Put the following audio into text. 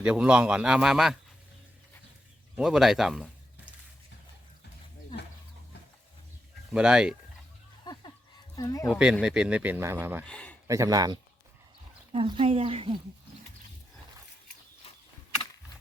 เดี๋ยวผมลองก่อนเอามามา โอ้ยบ่ได้ซ้ำ บ่ได้ มันไม่ออก โอ้เป็นไม่เป็นไม่เป็นมามามาไม่ชำนาญ ไม่ได้